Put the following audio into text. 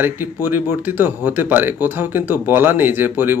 তারিখটি পরিবর্তিত হতে পারে, কোথাও কিন্তু বলা নেই যে।